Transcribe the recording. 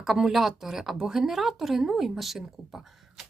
Акумулятори або генератори, ну і машин купа.